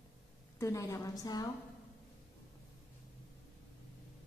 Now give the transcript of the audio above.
Từ này đọc làm sao?